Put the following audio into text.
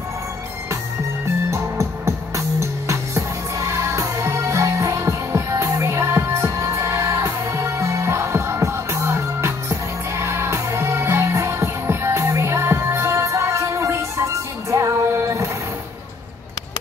Shut it down. Blackpink in your area. Shut it down. Shut it down. Blackpink in your area. Keep talking, we shut you down.